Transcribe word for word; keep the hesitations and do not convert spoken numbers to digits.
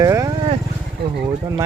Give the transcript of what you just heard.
โอ้โหต้นไม้